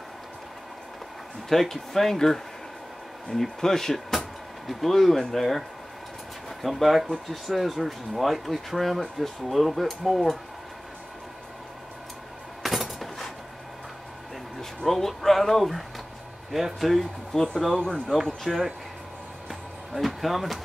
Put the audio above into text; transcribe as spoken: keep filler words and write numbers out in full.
You take your finger and you push it, the glue in there. Come back with your scissors and lightly trim it just a little bit more. Then just roll it right over. If you have to, you can flip it over and double check. How you coming?